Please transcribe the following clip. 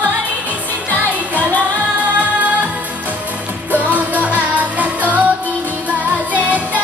わりにしたいから。今度会った時には絶対。